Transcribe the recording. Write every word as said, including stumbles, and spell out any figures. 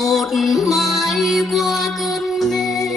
Một mai qua cơn mê.